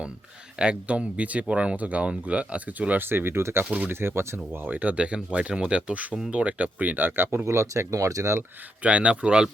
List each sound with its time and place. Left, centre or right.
0.6 s speech: centre
3.1 s speech: right
3.7 s speech: right
4.0 s speech: right
4.6 s speech: right
7.4 s speech: right
8.8 s speech: right